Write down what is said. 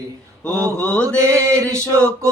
ওহুদের শোক।